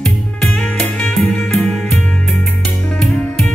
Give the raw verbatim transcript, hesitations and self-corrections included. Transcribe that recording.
(no speech)